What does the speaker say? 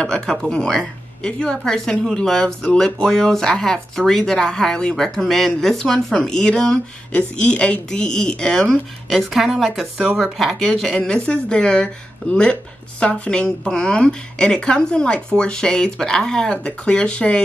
A couple more. If you're a person who loves lip oils, I have three that I highly recommend. This one from Eadem is Eadem. It's kind of like a silver package, and this is their lip softening balm, and it comes in like four shades, but I have the clear shade.